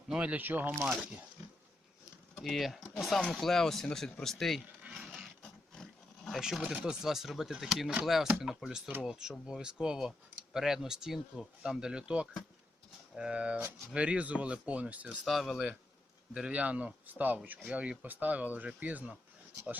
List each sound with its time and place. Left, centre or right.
0.1 s speech: centre
2.3 s speech: centre
4.9 s a sound: centre
5.4 s roaring cats: centre
6.8 s speech: centre
15.2 s speech: centre
16.3 s speech: centre